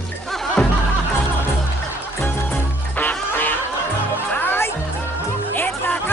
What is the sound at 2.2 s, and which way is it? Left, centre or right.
Music, left.